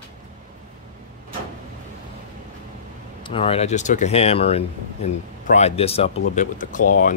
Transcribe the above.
All right, I just took a hammer and pried this up a little bit with the claw.